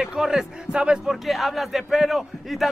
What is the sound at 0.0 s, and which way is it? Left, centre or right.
A man's voice, centre.